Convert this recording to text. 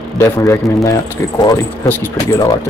Definitely recommend that. It's good quality. Husky's pretty good. I like their